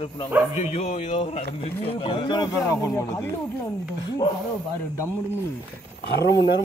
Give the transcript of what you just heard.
ஐயோ ஏதோ நடந்துச்சு. எத்தனை பேர் ஃபோன் பண்ணுது? கல்லு வீட்டுல வந்துட்டோம். வீடு கதவை பாரு, டம்மு டம்முன்னு. அரை மணி நேரம்.